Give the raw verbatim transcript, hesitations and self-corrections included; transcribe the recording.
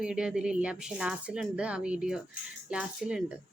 Video ഇതിലില്ല, പക്ഷെ ലാസ്റ്റിലുണ്ട്. ആ video ലാസ്റ്റിലുണ്ട്.